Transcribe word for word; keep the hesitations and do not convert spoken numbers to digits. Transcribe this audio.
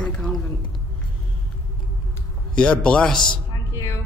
In the convent. Yeah, bless. Thank you.